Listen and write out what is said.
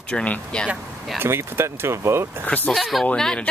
Journey. Yeah. Yeah. Can we put that into a vote? Crystal Skull, Indiana